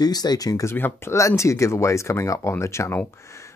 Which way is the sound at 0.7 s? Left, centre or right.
Left.